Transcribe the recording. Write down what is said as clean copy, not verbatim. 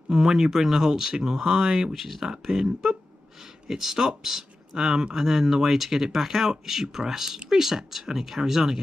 And when you bring the halt signal high, which is that pin, boop, it stops. And then the way to get it back out is you press reset and it carries on again.